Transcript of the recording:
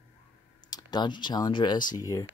Dodge Challenger SE here.